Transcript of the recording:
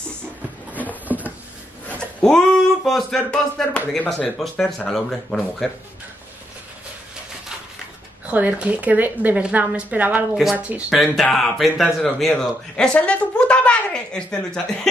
Póster, póster. ¿De qué pasa el póster? Sácalo, hombre. Bueno, mujer. Joder, que de verdad me esperaba algo guachis. Penta, Penta es el miedo. ¡Es el de tu puta madre! Este lucha.